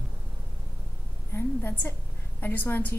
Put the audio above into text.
And that's it. I just wanted to